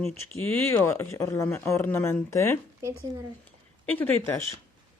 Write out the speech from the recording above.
Niczki, o, jakieś ornamenty. Więcej na razie. I tutaj też.